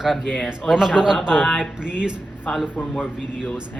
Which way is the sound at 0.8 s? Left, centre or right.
Centre.